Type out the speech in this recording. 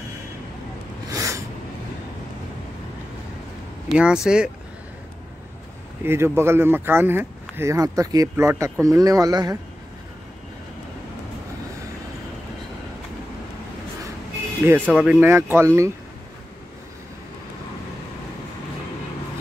यहाँ से ये जो बगल में मकान है, यहाँ तक ये प्लॉट आपको मिलने वाला है। ये सब अभी नया कॉलोनी।